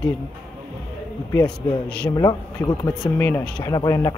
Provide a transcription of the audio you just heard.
ال pièces بالجملة كيقول لك ما تسميناش، حنا بغينا ناكل.